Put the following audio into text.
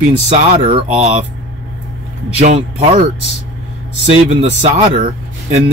Solder off junk parts, saving the solder, and